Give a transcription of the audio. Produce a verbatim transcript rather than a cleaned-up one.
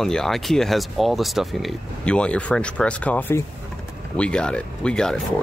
You, IKEA has all the stuff you need. You want your French press coffee? We got it. We got it for you.